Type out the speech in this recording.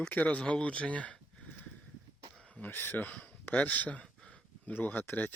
Розгалудження. Ось все. Перша, друга, третя.